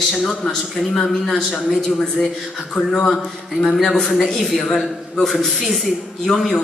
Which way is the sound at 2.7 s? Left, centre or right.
Centre.